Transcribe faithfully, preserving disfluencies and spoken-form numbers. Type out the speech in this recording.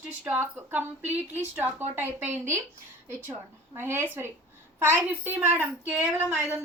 Stock completely stock out అయిపోయింది. ఇది చూడండి, మహేశ్వరి five fifty madam, కేవలం ఐదు వందల.